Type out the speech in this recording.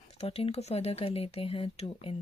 14 को फर्दर कर लेते हैं 2 इन।